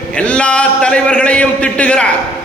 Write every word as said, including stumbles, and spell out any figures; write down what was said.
எல்லா தலைவர்களையும் திட்டுகிறார்.